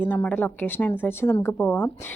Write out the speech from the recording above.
നമ്മുടെ ലൊക്കേഷൻ അനുസരിച്ച് നമുക്ക് പോവാം.